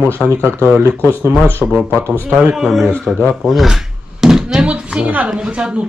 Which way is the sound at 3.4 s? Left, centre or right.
Centre.